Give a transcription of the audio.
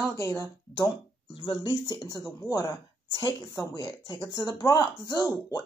Alligator, don't release it into the water. Take it somewhere. Take it to the Bronx Zoo or